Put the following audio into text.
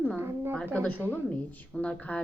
Mı? Anladım. Arkadaş olur mu hiç? Bunlar.